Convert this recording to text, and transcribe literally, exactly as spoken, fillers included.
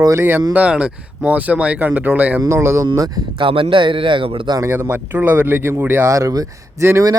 എന്താണ് മോശമായി കണ്ടിട്ടുള്ളത് എന്നുള്ളതൊന്ന് കമൻറ്റായി രേഖപ്പെടുത്തുകയാണെങ്കിൽ അത് മറ്റുള്ളവരിലേക്കും കൂടി ആ അറിവ് ജെനുവിൻ.